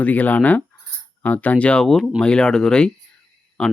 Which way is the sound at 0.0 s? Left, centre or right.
Left.